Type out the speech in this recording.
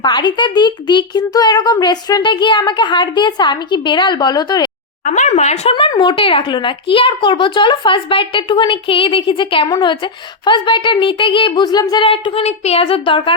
বাড়িতে দিক দিক, কিন্তু এরকম রেস্টুরেন্টে গিয়ে আমাকে হার দিয়েছে, আমি কি বেড়াল বলো তো? আমার মান সম্মান মোটেই রাখলো না। কি আর করবো, চলো ফার্স্ট বাইটটা একটুখানি খেয়ে দেখি যে কেমন হয়েছে। ফার্স্ট বাইটটা নিতে গিয়ে বুঝলাম যে না, একটুখানি পেঁয়াজের দরকার।